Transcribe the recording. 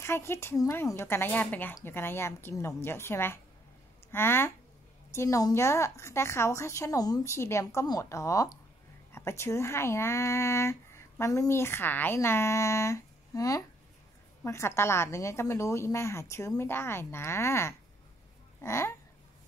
ใครคิดถึงมั่งอยู่กับนายามเป็นไงอยู่กับนายามกินนมเยอะใช่ไหม ฮะ กินนมเยอะแต่เขาขนมสี่เหลี่ยมก็หมดหรอ ไปซื้อให้นะ มันไม่มีขายนะฮะ มันขาดตลาดหรือไงก็ไม่รู้อีแม่หาซื้อไม่ได้นะ ฮะ